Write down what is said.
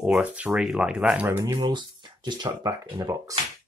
or a 3 like that in Roman numerals, just chuck back in the box.